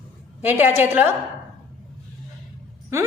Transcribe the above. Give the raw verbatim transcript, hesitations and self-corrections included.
ఏంటి ఆ చేతిలో?